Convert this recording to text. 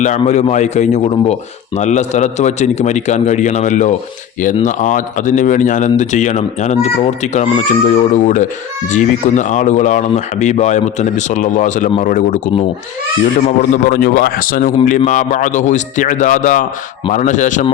അമലുമായി കഴിഞ്ഞുകൂടുമ്പോൾ നല്ല സ്ഥലത്ത് വെച്ച് എനിക്ക് മരിക്കാൻ കഴിയണമല്ലോ എന്ന അതിനുവേണ്ടി ഞാൻ എന്ത് ചെയ്യണം, ഞാൻ എന്ത് പ്രവർത്തിക്കണമെന്ന ചിന്തയോടുകൂടെ ജീവിക്കുന്ന ആളുകളാണെന്ന് ഹബീബായ മുത്തുനബി സല്ലല്ലാഹു അലൈഹി വസല്ലം മറുപടി കൊടുക്കുന്നു. വീണ്ടും അവിടുന്ന് പറഞ്ഞു, വഅഹ്സനുഹും ലിമാ ബഅദഹു ഇസ്തിഅദാദ. മരണശേഷം.